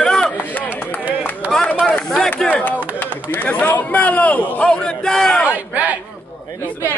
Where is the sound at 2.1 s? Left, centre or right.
Centre.